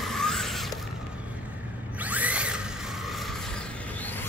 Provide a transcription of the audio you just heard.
(no speech)